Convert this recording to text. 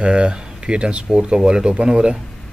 Fiat and support का wallet open हो रहा है।